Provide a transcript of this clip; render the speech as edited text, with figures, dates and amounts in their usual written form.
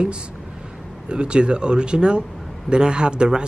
Which is the original. Then I have the